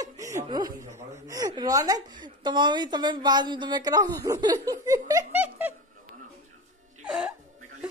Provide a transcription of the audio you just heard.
रौनक, तुम्हें बाद में तुम्हें कराओ।